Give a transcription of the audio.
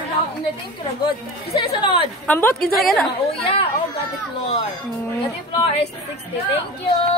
Thank you, good. Isa na sunod. Ambot kinsa na? Oh yeah, oh Gati Floor. Gati Floor is 60. Thank you.